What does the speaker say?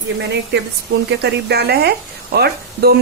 ये मैंने 1 टेबलस्पून के करीब डाला है और 2